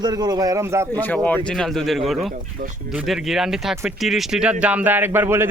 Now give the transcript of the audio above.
গরু ভাই, এরম জাত। সব অরিজিনাল দুধের গরু, দুধের গ্যারান্টি থাকবে 30 লিটার। দামটা আরেকবার বলে।